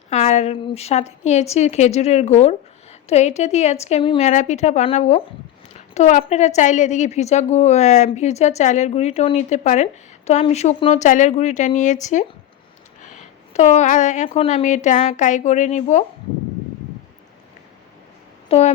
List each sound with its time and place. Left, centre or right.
0.1 s a woman's voice: left
13.0 s a woman's voice: left
18.4 s a sound: left